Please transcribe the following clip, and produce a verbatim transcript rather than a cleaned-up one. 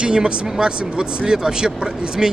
Течение максимум, максимум двадцати лет вообще изменится.